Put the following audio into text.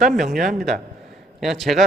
명료합니다. 그냥 제가.